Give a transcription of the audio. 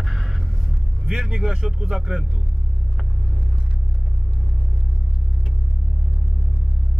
Wirnik na środku zakrętu.